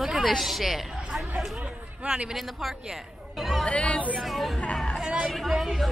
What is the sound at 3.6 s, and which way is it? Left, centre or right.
Speech, left.